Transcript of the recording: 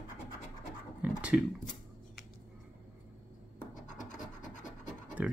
And 2.